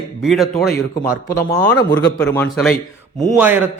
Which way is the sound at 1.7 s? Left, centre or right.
Centre.